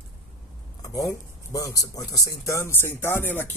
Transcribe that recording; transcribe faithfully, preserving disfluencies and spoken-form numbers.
Tá bom? Banco, você pode estar sentando, sentar nela aqui.